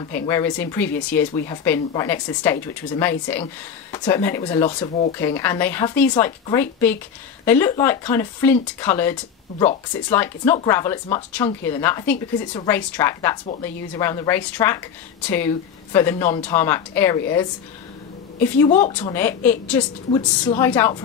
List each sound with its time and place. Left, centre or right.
0.1 s speech: centre
16.5 s speech: centre
18.7 s speech: centre
19.0 s speech: centre